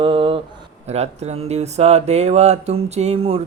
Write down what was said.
रात्रंदिवसा देवा तुमची मूर्ती.